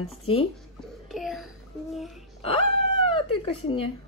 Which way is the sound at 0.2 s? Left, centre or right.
Centre.